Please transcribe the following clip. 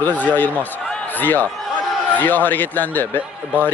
Burada Ziya Yılmaz. Ziya. Ziya hareketlendi. Bahri.